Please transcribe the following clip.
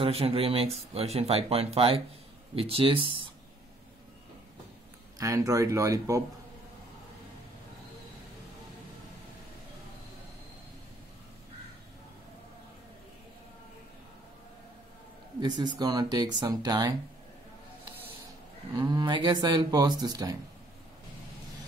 Resurrection Remix version 5.5, which is Android Lollipop. This is gonna take some time. I guess I'll pause this time.